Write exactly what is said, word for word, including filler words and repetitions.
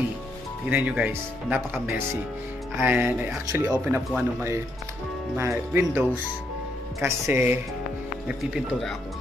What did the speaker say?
Tingnan nyo guys, napaka-messy. And I actually open up one of my my windows kasi nagpipintura ako.